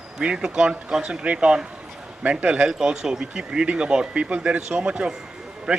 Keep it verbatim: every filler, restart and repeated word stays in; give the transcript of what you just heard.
We need to con- concentrate on mental health also. We keep reading about people. There is so much of pressure.